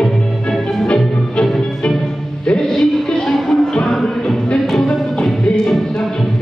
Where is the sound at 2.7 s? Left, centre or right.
Centre.